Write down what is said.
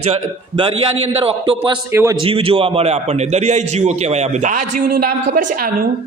દરિયાની અંદર ઓક્ટોપસ એવો જીવ જોવા મળે આપણને. દરિયાઈ જીવો કહેવાય આ બધા. આ જીવનું નામ ખબર છે આનું?